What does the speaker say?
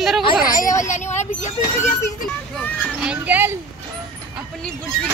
Angel अपनी कुर्सी।